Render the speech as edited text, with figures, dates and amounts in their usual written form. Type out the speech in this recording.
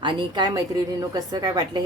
आणि काय मैत्रिणींनो, कसं काय वाटलं?